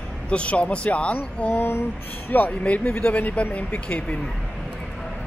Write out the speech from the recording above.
Das schauen wir sich an und ja, ich melde mich wieder, wenn ich beim MBK bin.